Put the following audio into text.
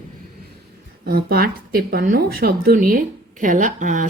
পাঠ 53, শব্দ নিয়ে খেলা।